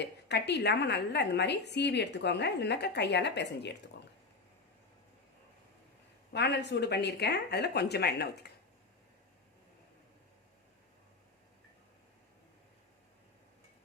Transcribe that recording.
கட்டி இல்லாமல் நல்லா இந்த மாதிரி சீவி எடுத்துக்கோங்க. இல்லைனாக்கா கையால் பிசைஞ்சு எடுத்துக்கோங்க. வானல் சூடு பண்ணியிருக்கேன். அதில் கொஞ்சமாக எண்ணெய் ஊற்றிக்க.